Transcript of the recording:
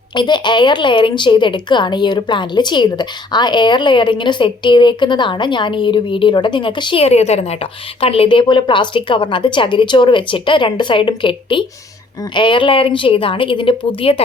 ഇത് air layering ചെയ്തെടുക്കുകയാണ് ഈ ഒരു പ്ലാന്റിൽ ചെയ്യുന്നത്. ആ എയർ ലെയറിങ്ങിന് സെറ്റ് ചെയ്തേക്കുന്നതാണ് ഞാൻ ഈ ഒരു വീഡിയോയിലൂടെ നിങ്ങൾക്ക് ഷെയർ ചെയ്ത് തരുന്നത് കേട്ടോ. കണ്ടില്ലേ, ഇതേപോലെ പ്ലാസ്റ്റിക് കവറിനകത്ത് ചകിരിച്ചോറ് വെച്ചിട്ട് രണ്ട് സൈഡും കെട്ടി എയർ ലെയറിങ് ചെയ്താണ് ഇതിന്റെ പുതിയ.